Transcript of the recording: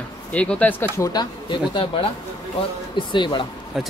एक होता है इसका छोटा, एक होता है बड़ा और इससे ही बड़ा। अच्छा।